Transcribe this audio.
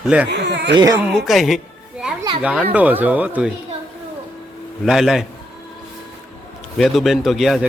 લે, એમ મુકાય? ગાંડો છો હો તુંય. લાય લાય. વેદુબેન તો ગયા છે.